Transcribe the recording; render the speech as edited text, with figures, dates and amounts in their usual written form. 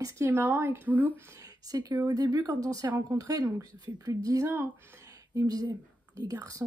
Ce qui est marrant avec Loulou, c'est qu'au début, quand on s'est rencontrés, donc ça fait plus de 10 ans, hein, il me disait, les garçons,